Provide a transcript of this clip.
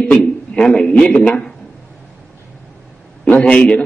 Hay là giving up. Nó hay vậy đó.